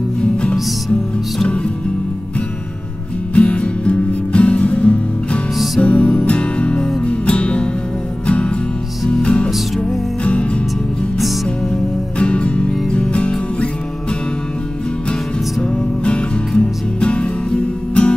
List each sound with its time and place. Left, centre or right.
0.2 s music: left
3.3 s music: left
12.2 s music: left
16.0 s music: left